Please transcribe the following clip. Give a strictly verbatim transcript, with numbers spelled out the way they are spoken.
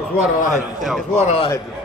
Suora lähetys. Suora lähetys.